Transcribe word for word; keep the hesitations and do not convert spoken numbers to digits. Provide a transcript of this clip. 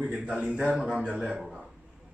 Che dall'interno cambia all'epoca.